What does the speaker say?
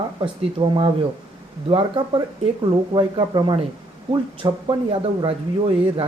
અસ્તિત્વમાં આવ્યો. દ્વારકા પર એક લોકવાયકા પ્રમાણે કુલ 56 યાદવ રાજવીઓએ.